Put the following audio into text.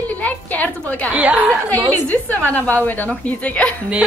Jullie lijken keihard op elkaar. Ja, zijn jullie zussen? Maar dan wouden we dat nog niet zeggen. Nee.